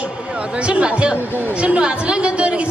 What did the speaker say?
सुन्नुभएको थियो? सुन्नुभएको छैन नि दोहोरो गीत।